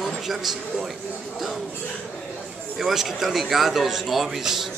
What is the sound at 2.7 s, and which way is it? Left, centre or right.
Speech, centre.